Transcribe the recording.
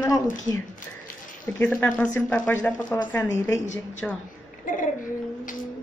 Não, Luquinha. Aqui sapatão, assim, um pacote dá pra colocar nele aí, gente, ó.